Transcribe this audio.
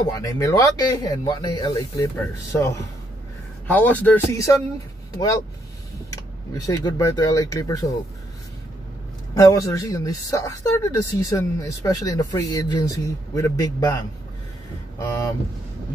Wa na Milwaukee and wa na LA Clippers. So, how was their season? Well, we say goodbye to LA Clippers. So, how was their season? They started the season, especially in the free agency, with a big bang.